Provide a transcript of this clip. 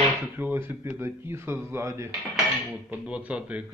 От велосипеда Тиса сзади, вот под 20-е.